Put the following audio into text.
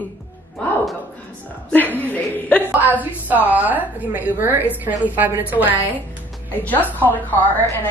Wow, go Picasso. 70s, 80s. As you saw, okay, my Uber is currently 5 minutes away. I just called a car and